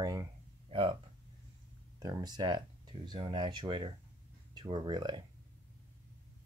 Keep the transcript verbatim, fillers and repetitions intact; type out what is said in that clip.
Up thermostat to zone actuator to a relay.